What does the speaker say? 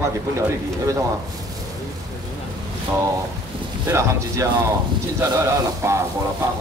日本料理去，彼欲创啊？哦，这若烘一只吼，凊彩就爱600、500、600。